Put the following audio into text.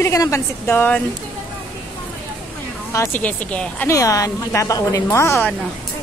Bili ka ng pansit doon. Oh, sige, sige. Ano yon? Ibabaunin mo o ano?